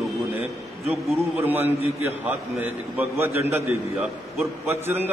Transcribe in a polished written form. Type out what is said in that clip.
लोगों ने जो गुरु वर्मान जी के हाथ में एक भगवा झंडा दे दिया और पचरंगा।